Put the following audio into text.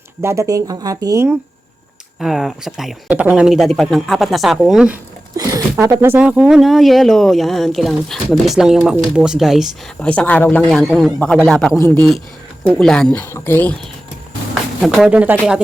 Dadating ang ating usap tayo. Ipak lang namin ni Daddy Park ng apat na sako na yelo. Yan, kailangan mabilis lang yung maubos, guys. Baka isang araw lang yan kung baka wala pa kung hindi uulan. Okay? Nag-order na tayo kay Ate.